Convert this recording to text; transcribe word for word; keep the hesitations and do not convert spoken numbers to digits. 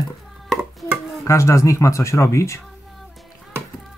Każda z nich ma coś robić.